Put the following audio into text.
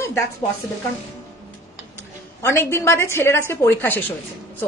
That's possible, কারণ অনেকদিন বাদে ছেলের আজকে পরীক্ষা শেষ হয়েছে। সো।